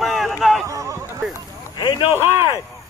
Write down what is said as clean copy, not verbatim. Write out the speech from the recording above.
Ain't no hide.